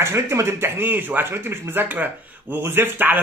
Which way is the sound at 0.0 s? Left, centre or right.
Right.